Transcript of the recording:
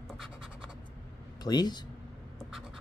Please?